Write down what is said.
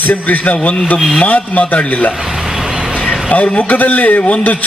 M Krishna ಒಂದು ಮಾತು ಮಾತಾಡಲಿಲ್ಲ. ಅವ್ರ ಮುಖದಲ್ಲಿ ಒಂದು.